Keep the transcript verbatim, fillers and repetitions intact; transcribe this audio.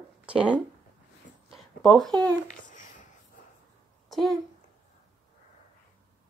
Ten. Both hands. Ten.